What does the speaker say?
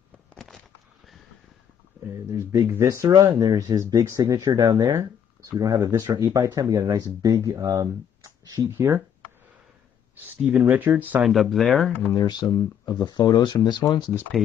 And there's Big Viscera, and there's his big signature down there. So we don't have a Viscera 8x10. We got a nice big sheet here. Steven Richards signed up there, and there's some of the photos from this one. So this page.